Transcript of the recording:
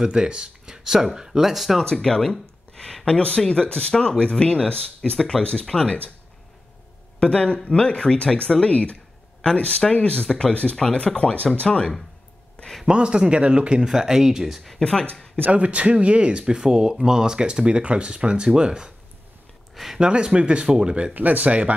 This. So let's start it going, and you'll see that to start with, Venus is the closest planet. But then Mercury takes the lead, and it stays as the closest planet for quite some time. Mars doesn't get a look in for ages. In fact, it's over 2 years before Mars gets to be the closest planet to Earth. Now let's move this forward a bit. Let's say about